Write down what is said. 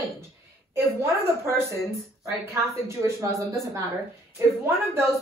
If one of the persons, right, Catholic, Jewish, Muslim, doesn't matter, if one of those